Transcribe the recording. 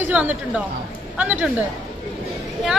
വന്നിട്ടുണ്ടോ? വന്നിട്ടുണ്ട്. ഞാൻ.